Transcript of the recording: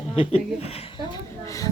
Sige.